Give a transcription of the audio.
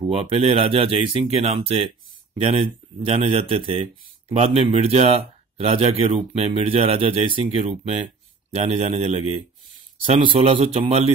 हुआ। पहले राजा जयसिंह के नाम से जाने जाने जाते थे, बाद में मिर्जा राजा के रूप में, मिर्जा राजा जयसिंह के रूप में जाने जाने लगे। सन 1644।